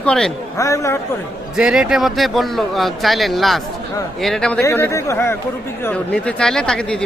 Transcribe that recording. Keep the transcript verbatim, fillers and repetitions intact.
করেন? হ্যাঁ, এগুলো হাট করে। যে রেটের মধ্যে বললো, আহ, চাইলেন লাস্ট, হ্যাঁ। এই রেটের মধ্যে কেউ নিতে- এই রেটে হ্যাঁ, গরু বিক্রি হবে। কেউ নিতে চাইলে তাকে দিয়ে দিবেন।